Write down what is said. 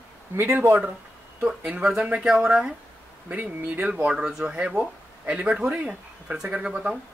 Medial border. तो inversion में क्या हो रहा है, मेरी मीडियल बॉर्डर जो है वो एलिवेट हो रही है। फिर से करके बताऊं।